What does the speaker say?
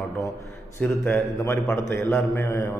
ஆகட்டும், சிறுத்தை, இந்த மாதிரி படத்தை எல்லாருமே.